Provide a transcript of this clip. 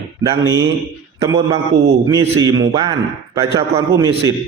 ดังนี้ตำบลบางปูมี 4 หมู่บ้าน ประชากรผู้มีสิทธิ์